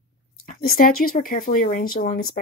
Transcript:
The statues were carefully arranged along a